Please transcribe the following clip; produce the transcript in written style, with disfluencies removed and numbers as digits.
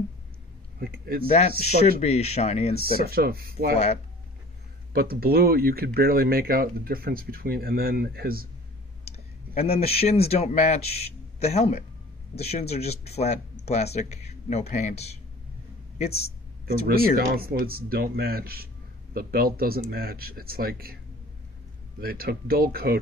Like, it's that should be shiny instead of flat. But the blue, you could barely make out the difference between, and then his... And then the shins don't match the helmet. The shins are just flat plastic, no paint. It's the wrist weird. Gauntlets don't match. The belt doesn't match. It's like they took Dullcote.